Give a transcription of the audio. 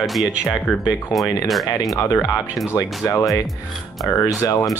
Via check or Bitcoin, and they're adding other options like Zelle or Zelle, I'm